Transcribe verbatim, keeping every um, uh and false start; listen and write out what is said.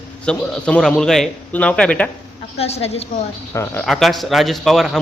समोर समोर हा मुलगा आहे. तुझं नाव काय बेटा? आकाश राजेश पवार. हां, आकाश राजेश पवार हा.